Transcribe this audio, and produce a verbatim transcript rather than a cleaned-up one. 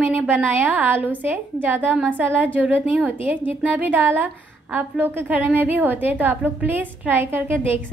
मैंने बनाया आलू से, ज़्यादा मसाला ज़रूरत नहीं होती है, जितना भी डाला आप लोग के घर में भी होते हैं, तो आप लोग प्लीज़ ट्राई करके देख।